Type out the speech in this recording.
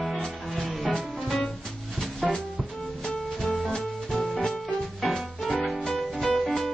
(no speech)